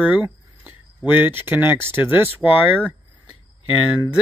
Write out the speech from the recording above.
Which connects to this wire, and